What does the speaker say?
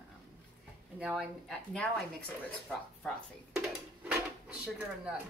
And now I mix it where it's frothy. Sugar and the